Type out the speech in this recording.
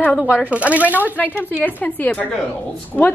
Have the water shows. Right now it's nighttime, so you guys can see it. It's like an old school. What